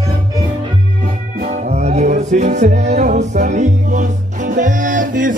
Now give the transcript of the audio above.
Adiós, sinceros amigos, bendiciones.